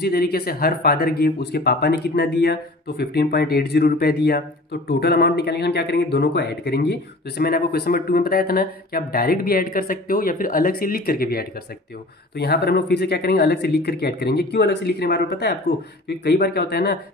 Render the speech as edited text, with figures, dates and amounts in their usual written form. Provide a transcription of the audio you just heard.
इसी तरीके से her father give, उसके पापा ने कितना दिया, तो 15.80 रुपये दिया। तो टोटल अमाउंट निकालेंगे हम क्या करेंगे, दोनों को ऐड करेंगे। तो जैसे मैंने आपको क्वेश्चन नंबर 2 में बताया था ना कि आप डायरेक्ट भी ऐड कर सकते हो या फिर अलग से लिख करके भी ऐड कर सकते हो। तो यहाँ पर हम लोग फिर से क्या करेंगे, अलग से लिख करके ऐड करेंगे। क्यों अलग से लिखने के बारे में पता है आपको, क्योंकि कई बार क्या होता है ना।